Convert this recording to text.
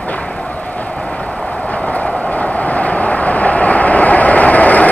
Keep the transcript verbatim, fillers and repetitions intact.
(no speech)